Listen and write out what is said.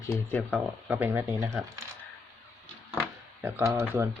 เคเสียบเข้าก็เป็นแบบนี้นะครับ แล้วก็ส่วน